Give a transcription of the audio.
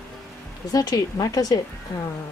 Znači, makaze.